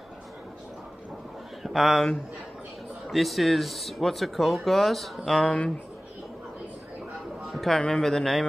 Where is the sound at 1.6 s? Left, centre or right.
Centre.